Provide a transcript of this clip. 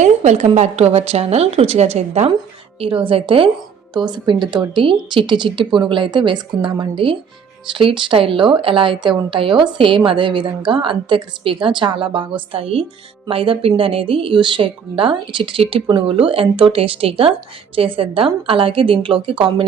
Welcome back to our channel రుచిగా చేద్దాం. ఈరోజైతే దోశ పిండితోటి చిట్టి చిట్టి పునుగులు అయితే వేసుకుందామండి. స్ట్రీట్ స్టైల్లో ఎలా అయితే ఉంటాయో సేమ్ అదే విధంగా అంతే క్రిస్పీగా చాలా బాగా వస్తాయి. మైదా పిండి అనేది యూజ్ చేయకుండా చిట్టి చిట్టి పునుగులు ఎంతో టేస్టీగా చేసేద్దాం. అలాగే దీంట్లోకి కాంబినేషన్.